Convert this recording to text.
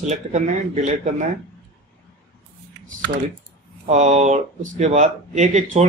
Select करना है, delete करना है, सॉरी, और उसके बाद एक एक छोड़।